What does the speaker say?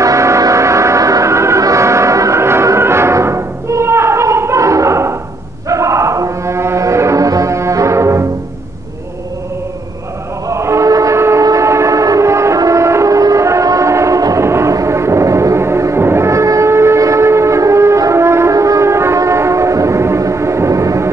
(no speech)